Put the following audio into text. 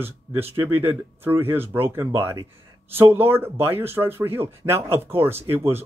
Distributed through his broken body. So, Lord, by your stripes we're healed. Now, of course, it was